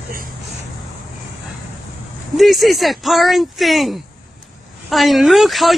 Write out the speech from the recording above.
This is a parent thing. And look how